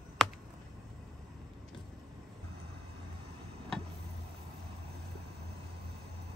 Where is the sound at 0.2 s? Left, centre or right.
Centre.